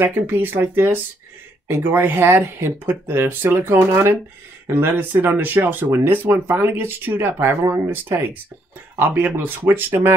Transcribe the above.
Second piece like this, and go ahead and put the silicone on it and let it sit on the shelf. So when this one finally gets chewed up, however long this takes, I'll be able to switch them out.